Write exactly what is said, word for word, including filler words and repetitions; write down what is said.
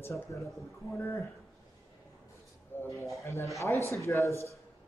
Tuck that up in the corner. Uh, and then I suggest.